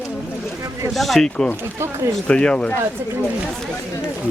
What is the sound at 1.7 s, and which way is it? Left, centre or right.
Speech, right.